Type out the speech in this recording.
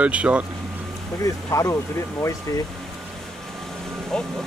Shot. Look at this puddle, it's a bit moist here. Oh.